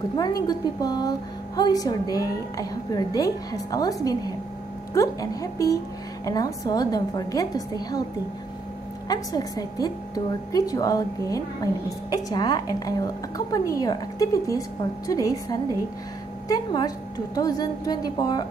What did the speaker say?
Good morning, good people. How is your day? I hope your day has always been good and happy. And also, don't forget to stay healthy. I'm so excited to greet you all again. My name is Echa and I will accompany your activities for today, Sunday, 10 March 2024.